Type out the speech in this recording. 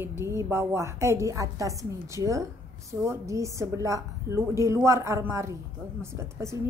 Di bawah, di atas meja. So di sebelah, di luar almari. Masuk kat tempat sini.